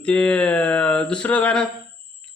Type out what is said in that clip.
ते दुसरं गाणं.